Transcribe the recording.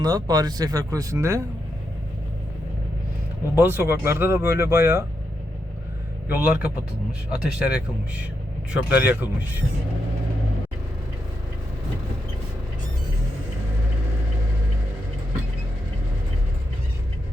Paris Eyfel Kulesi'nde. Bu bazı sokaklarda da böyle bayağı yollar kapatılmış, ateşler yakılmış, çöpler yakılmış.